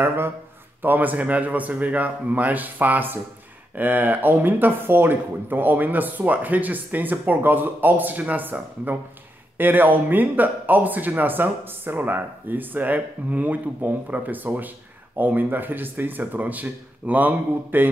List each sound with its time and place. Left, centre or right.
0.0 s a man's voice: right